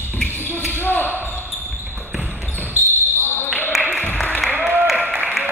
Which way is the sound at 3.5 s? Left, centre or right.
Left.